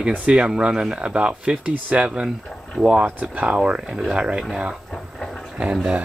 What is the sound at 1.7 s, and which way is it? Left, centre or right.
Speech, right.